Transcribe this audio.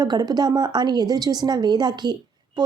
గడుపుదామా అని ఎదురు చూసిన వేదాకి.